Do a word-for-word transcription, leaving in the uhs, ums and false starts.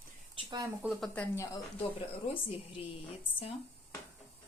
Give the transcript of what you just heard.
Чекаємо, коли пательня добре розігріється.